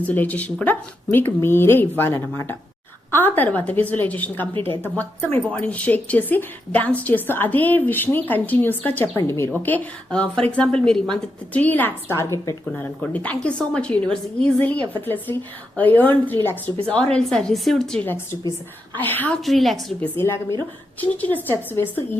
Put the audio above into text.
Visualisation కూడా మీకు మీరే ఇవ్వాలన్నమాట. ఆ తర్వాత విజువలైజేషన్ కంప్లీట్ అయితే మొత్తం మీ బాడీని షేక్ చేసి డాన్స్ చేస్తూ అదే విష్ని కంటిన్యూస్ గా చెప్పండి మీరు. Okay, for example మీరు ఈ month 3 lakhs target పెట్టుకున్నారనుకోండి, thank you so much universe, easily effortlessly earn 3 lakhs rupees, or else I received 3 lakhs rupees, I have 3 lakhs rupees. ఇలాగ మీరు చిన్న చిన్న స్టెప్స్ వేస్తూ.